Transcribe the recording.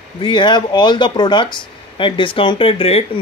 We have all the products at discounted rate.